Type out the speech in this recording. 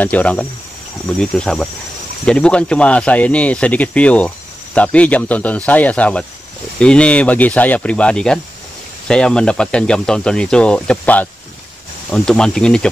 Nanti orang kan begitu sahabat. Jadi bukan cuma saya ini sedikit view, tapi jam tonton saya sahabat. Ini bagi saya pribadi kan, saya mendapatkan jam tonton itu cepat. Untuk mancing ini cepat.